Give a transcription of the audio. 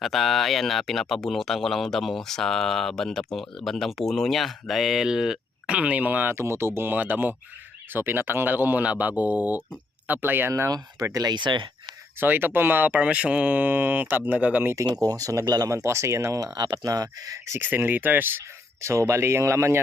At ayan, pinapabunutan ko ng damo sa bandang puno niya dahil may mga tumutubong mga damo. So pinatanggal ko muna bago applyan ng fertilizer. So ito po mga farmers yung tub na gagamitin ko. So naglalaman po kasi yan ng apat na 16 liters. So bali yung laman niya.